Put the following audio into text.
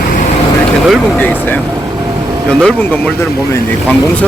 이렇게 넓은 게 있어요. 이 넓은 건물들은 보면 이제 관공서.